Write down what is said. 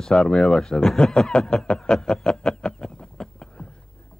Sarmaya başladı.